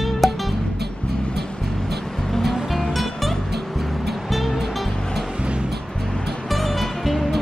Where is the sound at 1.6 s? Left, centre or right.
Centre.